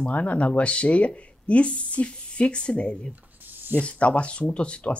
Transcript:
Semana, na lua cheia, e se fixe nele, nesse tal assunto ou situação.